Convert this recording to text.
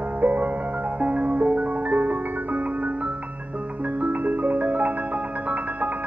(no speech)